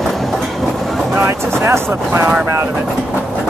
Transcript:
No, I just now slipped my arm out of it.